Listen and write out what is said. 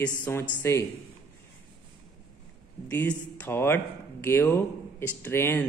इस सोच से। This thought gave strength.